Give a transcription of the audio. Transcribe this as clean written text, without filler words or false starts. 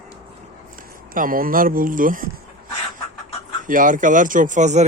Tamam, onlar buldu. Yarkalar çok fazla.